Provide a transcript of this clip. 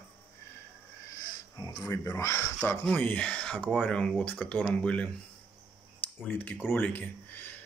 Вот, выберу. Так, ну и аквариум, вот, в котором были улитки-кролики.